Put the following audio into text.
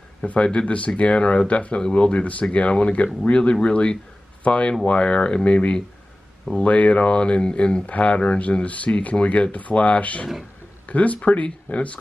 If I did this again, or I definitely will do this again, I want to get really, really fine wire and maybe lay it on in patterns and to see can we get it to flash, because it's pretty and it's